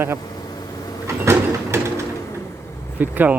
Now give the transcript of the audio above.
นะครับ ฟิตเครื่อง